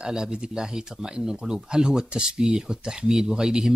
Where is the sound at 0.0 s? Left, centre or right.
Centre.